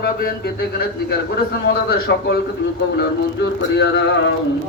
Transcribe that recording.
BNP থেকে নিকাল করেছেন, মাওলা, তাদের সকলকে তুমি কবুল আর মঞ্জুর করিয়া দাও।